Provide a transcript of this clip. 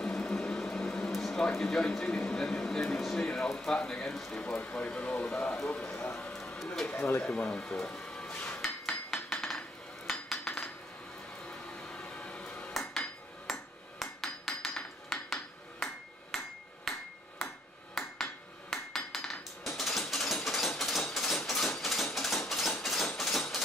Strike a joint in it, and then you'll see an old pattern against it, what it was all about. Lovely, that. Welke one to it.